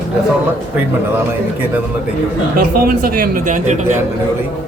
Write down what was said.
രസമുള്ള ട്രീറ്റ്മെൻറ്റ്, അതാണ് എനിക്ക് എൻ്റെ എന്നുള്ള ടേക്ക്. പെർഫോമൻസ് ഒക്കെ എങ്ങനെയുണ്ട് ധ്യാൻ ചേട്ടൻ? അടിപൊളി.